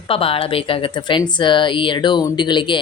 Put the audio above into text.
ತುಪ್ಪ ಭಾಳ ಬೇಕಾಗುತ್ತೆ ಫ್ರೆಂಡ್ಸ್ ಈ ಎರಡು ಉಂಡೆಗಳಿಗೆ.